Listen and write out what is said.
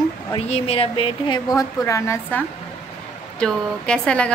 और ये मेरा बेड है बहुत पुराना सा। तो कैसा लगा?